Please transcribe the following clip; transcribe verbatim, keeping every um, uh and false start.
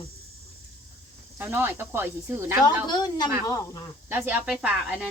เจ้าน้อยก็ข่อยสิซื้อ สอง น้ำเรา คืนน้ำห้องค่ะ เราสิเอาไปฝากอันนั้น